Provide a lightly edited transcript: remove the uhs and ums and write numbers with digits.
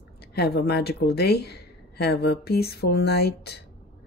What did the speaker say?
Have a magical day. Have a peaceful night.